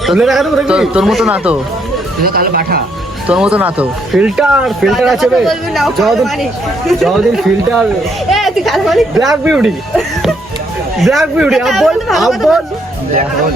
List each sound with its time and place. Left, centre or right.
0.0 s speech: centre
2.2 s speech: right
3.2 s a woman's voice: centre